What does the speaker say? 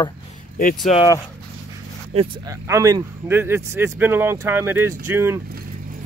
It's been a long time. It is June.